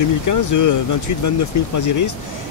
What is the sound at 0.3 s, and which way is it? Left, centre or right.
Speech, left.